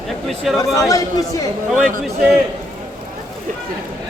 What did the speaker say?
2100 रुपये. 2100. 2125.